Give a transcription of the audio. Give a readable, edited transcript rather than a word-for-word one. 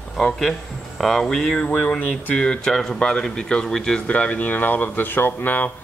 Okay, we will need to charge the battery because we just drive it in and out of the shop now.